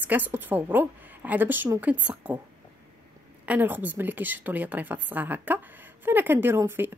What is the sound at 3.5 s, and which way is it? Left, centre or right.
A woman's voice, right.